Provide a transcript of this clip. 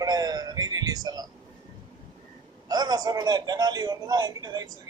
Re release எல்லாம். அதான் நான் சொல்றேன், தெனாலி ஒன்று தான் எங்கிட்ட ரைட்ஸ் இருக்கு.